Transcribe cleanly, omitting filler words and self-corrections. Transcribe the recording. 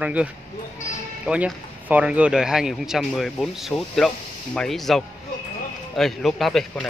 Ranger các bác nhé. Ford Ranger đời 2014, số tự động, máy dầu. Đây, lốp láp đây, con này.